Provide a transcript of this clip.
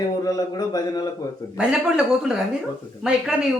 ఊర్లలో కూడా భజనలకు పోతుంది. భజన పోటీలో పోతుంటారా మీరు? మరి ఎక్కడ మీ?